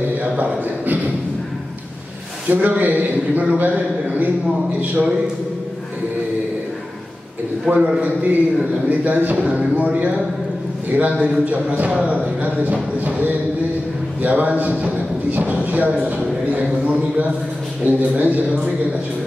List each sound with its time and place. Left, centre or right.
0.2 s a sound: right
2.4 s a man's voice: right
7.7 s a man's voice: right
8.0 s a man's voice: right
17.8 s a man's voice: right